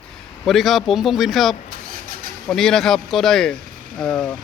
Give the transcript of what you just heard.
สวัสดีครับผมฟงวินครับ วันนี้นะครับก็ได้